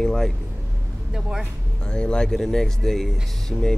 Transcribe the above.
Ain't like it. The more. I ain't like her the next day. She made